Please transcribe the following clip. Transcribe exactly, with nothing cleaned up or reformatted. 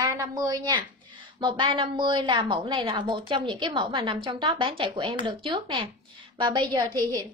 Ba năm mươi nha. một ba năm mươi là mẫu này là một trong những cái mẫu mà nằm trong top bán chạy của em được trước nè. Và bây giờ thì hiện.